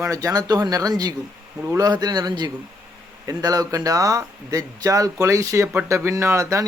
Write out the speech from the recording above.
ஜனத்தொகை நிறைஞ்சிக்கும், முழு உலகத்தில் நிறைஞ்சிக்கும். எந்த அளவுக்குண்டா தஜ்ஜால் கொலை செய்யப்பட்ட பின்னால் தான்.